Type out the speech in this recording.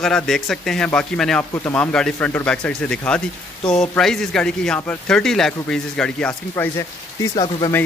वगैरह देख सकते हैं। बाकी मैंने आपको तमाम गाड़ी फ्रंट और बैक साइड से दिखा दी। तो प्राइस इस गाड़ी की यहाँ पर 30 लाख रुपीज़ इस गाड़ी की आस्किंग प्राइस है। 30 लाख रुपए में।